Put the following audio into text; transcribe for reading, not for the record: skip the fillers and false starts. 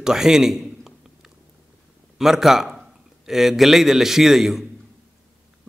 Taxiini, marka galleyda la shiidayo.